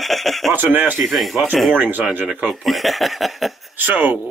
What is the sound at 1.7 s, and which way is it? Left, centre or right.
Speech, right.